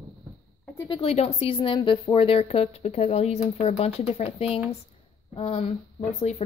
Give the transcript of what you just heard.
I typically don't season them before they're cooked because I'll use them for a bunch of different things, mostly for